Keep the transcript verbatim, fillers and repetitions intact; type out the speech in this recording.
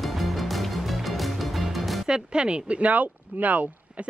I said Penny. No, no. I said